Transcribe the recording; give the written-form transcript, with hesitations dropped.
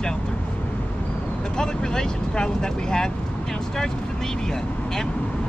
Shelters. The public relations problem that we have, starts with the media. And